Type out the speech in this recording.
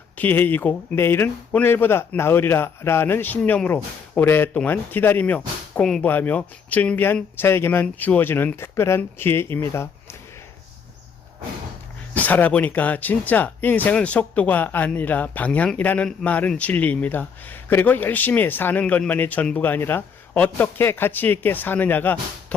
기회이고 내일은 오늘보다 나으리라 라는 신념으로 오랫동안 기다리며 공부하며 준비한 자에게만 주어지는 특별한 기회입니다. 살아보니까 진짜 인생은 속도가 아니라 방향이라는 말은 진리입니다. 그리고 열심히 사는 것만이 전부가 아니라 어떻게 가치 있게 사느냐가 더